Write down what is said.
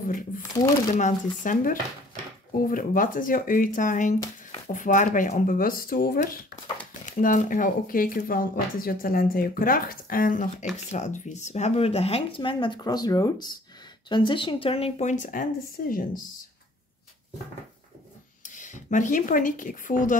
Voor de maand december. Over wat is jouw uitdaging of waar ben je onbewust over. En dan gaan we ook kijken van wat is jouw talent en je kracht en nog extra advies. We hebben de Hanged Man met Crossroads, Transition, Turning Points en Decisions. Maar geen paniek, ik voel dat.